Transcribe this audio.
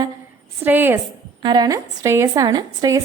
ശ്രേയസ്. ആരാണ്? ശ്രേയസ് ആണ്. ശ്രേയസ്.